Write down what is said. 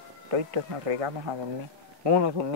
Todos nos regamos a dormir. Unos durmían.